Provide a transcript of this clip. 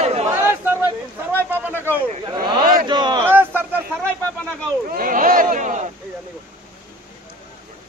Sarvai Papanna Goud, Sardar Sarvai Papanna Goud.